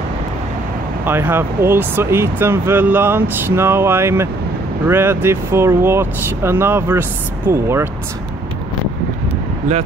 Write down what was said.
I have also eaten the lunch. Now I'm ready for watch another sport. Let